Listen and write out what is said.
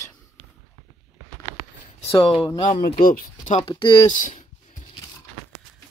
So now I'm gonna go up top of this.